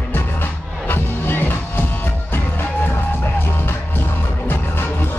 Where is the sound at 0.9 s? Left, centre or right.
Left.